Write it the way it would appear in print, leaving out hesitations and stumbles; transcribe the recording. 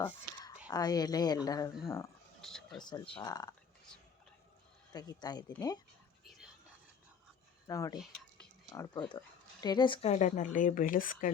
ಆ ಎಲೆ ಎಲ್ಲನೂ ಸ್ವಲ್ಪ ತೆಗಿತಾ ಇದ್ದೀನಿ. ನೋಡಿ, ನೋಡ್ಬೋದು ಟೆರೆಸ್ ಗಾರ್ಡನಲ್ಲಿ.